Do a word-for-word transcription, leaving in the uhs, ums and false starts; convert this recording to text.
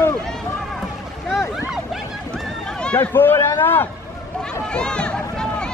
Go forward, Anna.